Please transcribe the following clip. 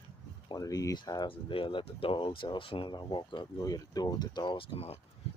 One of these houses, they'll let the dogs out. As soon as I walk up, you'll hear the door, the dogs come out.